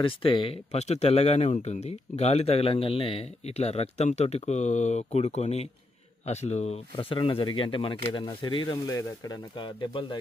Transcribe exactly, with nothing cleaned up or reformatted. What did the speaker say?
పరిస్తే first తెల్లగానే ఉంటుంది. గాలి తగలంగానే ఇట్లా రక్తంతో కూడుకొని అసలు ప్రసరణ జరిగి, అంటే మనకి ఏదన్నా శరీరంలో ఏదో ఎక్కడన్నా కా- దెబ్బలు.